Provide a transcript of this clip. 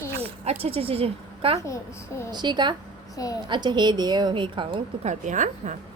अच्छा, का शी का? अच्छा, हे दे, हे खाऊ, तू खाते. हां.